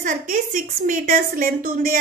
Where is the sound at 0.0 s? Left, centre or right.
Right.